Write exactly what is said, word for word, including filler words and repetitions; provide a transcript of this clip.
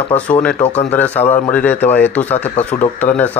પશુઓને ટોકન દરે સારવાર મળી રહે તેવા હેતુ સાથે પશુ ડોક્ટર અને.